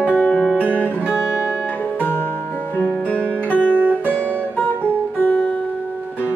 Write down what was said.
(no speech)